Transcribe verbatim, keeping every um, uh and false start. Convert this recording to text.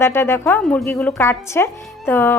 দাদাটা দেখো মুরগিগুলো কাটছে। তো।